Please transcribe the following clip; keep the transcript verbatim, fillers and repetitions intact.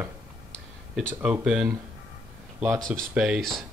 It's open, lots of space.